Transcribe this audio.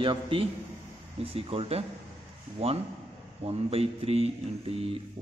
Of t is equal to 1 1 by 3 into.